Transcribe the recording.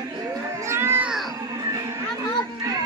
No.